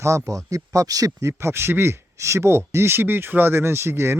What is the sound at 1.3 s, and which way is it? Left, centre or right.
Speech, right.